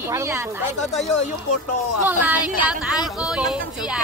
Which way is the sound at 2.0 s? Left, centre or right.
Centre.